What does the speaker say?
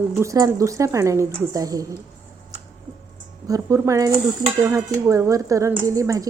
दुसऱ्या दुसऱ्या पाण्याने धुत आहे. भरपूर पाण्याने धुतली तेव्हा ती वरवर तरंगलेली भाजी.